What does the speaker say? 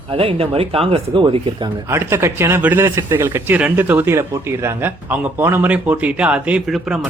அதை இந்த முறை காங்கிரஸுக்கு ஒதுக்கியிருக்காங்க. அடுத்த கட்சியான விடுதலை சிறுத்தைகள் கட்சி 2 தொகுதியில போட்டியிடுறாங்க. அவங்க போன முறை போட்டியிட்டு அதே விழுப்புரம்.